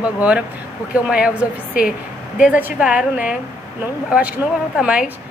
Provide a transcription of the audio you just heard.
Agora, porque o My Elvis UFC desativaram, né? Não, eu acho que não vai voltar mais.